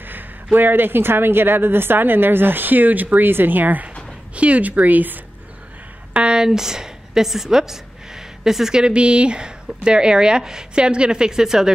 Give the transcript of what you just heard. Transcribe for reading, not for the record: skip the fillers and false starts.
where they can come and get out of the sun, and there's a huge breeze in here. Huge breeze. And this is, whoops, this is going to be their area. Sam's going to fix it so there's